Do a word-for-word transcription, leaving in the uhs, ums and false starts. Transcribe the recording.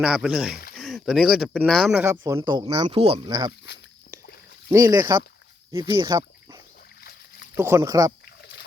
นาไปเลย ตอนนี้ก็จะเป็นน้ำนะครับ ฝนตกน้ำท่วมนะครับ นี่เลยครับ พี่ๆครับ ทุกคนครับ